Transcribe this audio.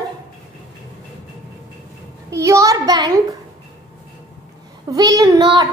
Your bank will not.